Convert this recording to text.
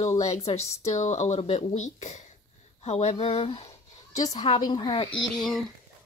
Little legs are still a little bit weak. However, just having her eating